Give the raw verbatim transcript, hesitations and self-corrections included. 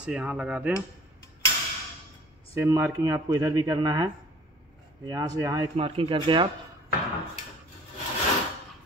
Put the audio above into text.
से यहाँ लगा दें। सेम मार्किंग आपको इधर भी करना है, यहाँ से यहाँ एक मार्किंग कर दें आप।